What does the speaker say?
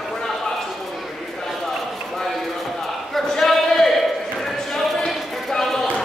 We're not boxing one here. You're down low. Riley, you're up top. Shelby! Is your name Shelby? You're down low.